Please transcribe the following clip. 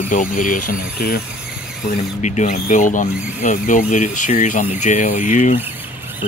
Build videos in there too. We're going to be doing a build video series on the JLU. We're